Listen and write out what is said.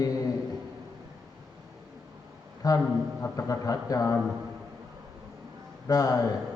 ท่านอรรถกถาจารย์ ได้